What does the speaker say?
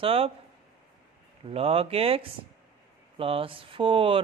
Of log x plus 4.